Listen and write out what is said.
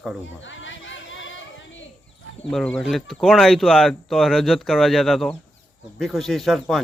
કરું હું. બરોબર. એટલે કોણ આવ્યું હતું આ તો રજૂઆત કરવા જતા તો? ભીખુસિંહ સરપંચ.